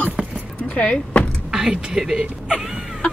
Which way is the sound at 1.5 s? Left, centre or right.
Centre.